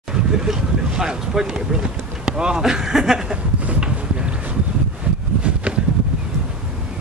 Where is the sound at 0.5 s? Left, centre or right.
Centre.